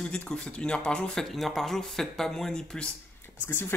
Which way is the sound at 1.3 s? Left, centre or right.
Centre.